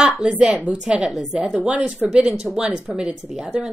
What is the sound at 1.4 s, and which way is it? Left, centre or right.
Speech, right.